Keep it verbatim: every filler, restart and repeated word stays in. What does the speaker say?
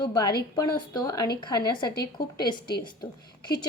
तो बारीक पण असतो आणि खाण्यासाठी खूप टेस्टी असतो. खिचडी.